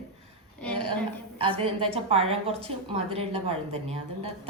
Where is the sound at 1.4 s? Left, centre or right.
Centre.